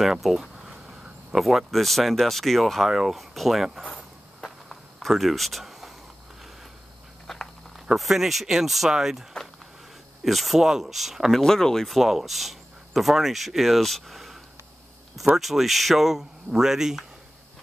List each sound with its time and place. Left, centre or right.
0.0 s speech: centre
4.4 s a sound: centre
7.3 s a sound: centre
7.9 s speech: centre
9.3 s speech: centre
10.2 s speech: centre
11.4 s speech: centre
12.0 s speech: centre